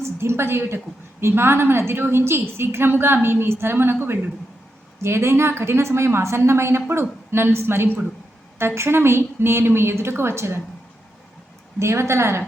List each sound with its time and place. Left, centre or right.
0.0 s a woman's voice: right
5.0 s a woman's voice: right
11.8 s a woman's voice: right